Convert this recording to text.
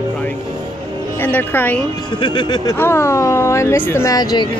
Crying. And they're crying. Oh, I missed the magic.